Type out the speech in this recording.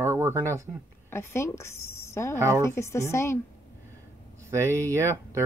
artwork or nothing? I think so. I think it's the same. They're